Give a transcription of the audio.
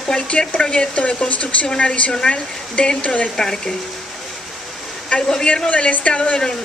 Cualquier proyecto de construcción adicional dentro del parque. Al gobierno del estado de